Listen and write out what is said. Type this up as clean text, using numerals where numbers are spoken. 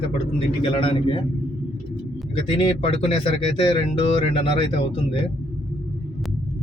పడుతుంది ఇంటికి వెళ్ళడానికి. ఇంకా తిని పడుకునేసరికి అయితే 2, 2:30 అయితే అవుతుంది.